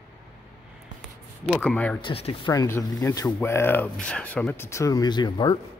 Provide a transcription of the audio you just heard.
Welcome, my artistic friends of the interwebs. So I'm at the Toledo Museum of Art.